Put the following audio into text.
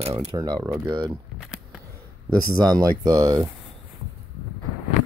That one turned out real good. This is on like the